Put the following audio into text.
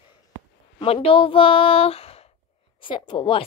Moldova, except for